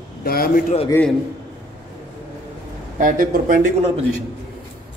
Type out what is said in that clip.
Diameter again at a perpendicular position.